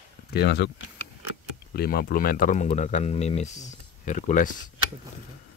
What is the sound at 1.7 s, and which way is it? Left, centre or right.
Speech, left.